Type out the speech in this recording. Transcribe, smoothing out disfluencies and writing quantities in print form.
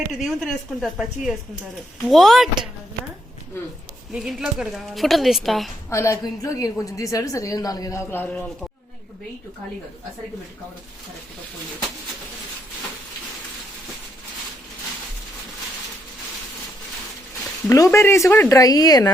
దీవంతరు వేసుకుంటారు, పచ్చి వేసుకుంటారు. వాట్? నీకు ఇంట్లో కూడా కావాలి. ఫోటో తీస్తా. నాకు ఇంట్లోకి కొంచెం తీసాడు. సరే, 4 5 ఆకులు 6 4. ఇప్పుడు వెయిట్ ఖాళీ కాదు, సరిగ్గా పెట్టు కవర్ కరెక్ట్గా ఫోన్ చేసి. బ్లూబెర్రీస్ కూడా డ్రై ఏనా?